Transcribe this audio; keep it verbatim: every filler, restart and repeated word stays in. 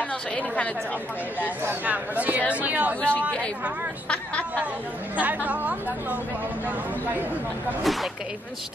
Als enige aan het drinken helaas. Ja, maar zie je helemaal niet boozy game. Uit de hand gelopen allemaal. Lekker even een.